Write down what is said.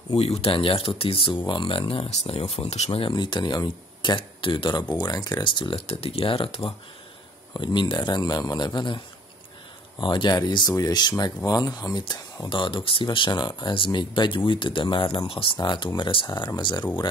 Új utángyártott izzó van benne, ezt nagyon fontos megemlíteni, ami 2 darab órán keresztül lett eddig járatva, hogy minden rendben van-e vele. A gyári izzója is megvan, amit odaadok szívesen, ez még begyújt, de már nem használható, mert ez 3000 órás.